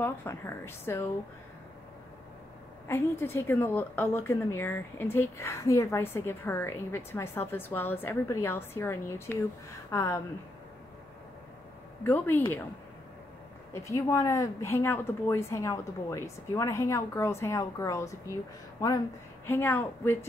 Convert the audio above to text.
Off on her. So I need to take a look in the mirror and take the advice I give her and give it to myself as well as everybody else here on YouTube. Go be you. If you want to hang out with the boys, hang out with the boys. If you want to hang out with girls, hang out with girls. If you want to hang out with